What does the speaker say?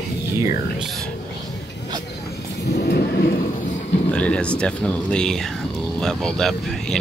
Years. But it has definitely leveled up in